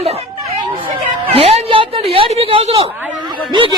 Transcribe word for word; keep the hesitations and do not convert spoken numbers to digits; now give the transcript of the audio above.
ఏం చేస్తాడు? ఏడు మీకు అవసరం మీకు.